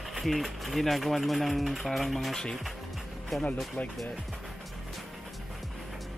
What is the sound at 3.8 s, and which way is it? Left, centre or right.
Speech, left.